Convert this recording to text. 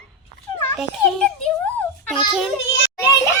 দেখেন দেখেন।